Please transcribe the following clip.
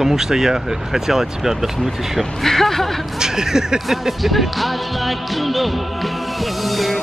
Потому что я хотел от тебя отдохнуть еще.